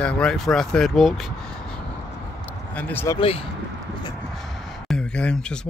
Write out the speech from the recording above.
We're out for our third walk and it's lovely. There we go, just